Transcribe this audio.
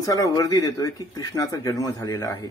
कंसाला वर्दी देतोय की कृष्णाचा जन्म झालेला आहे.